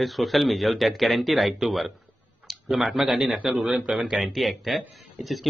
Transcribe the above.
Social measure that guarantee right to work. जो Mahatma Gandhi National Rural Employment Guarantee Act है, इस scheme.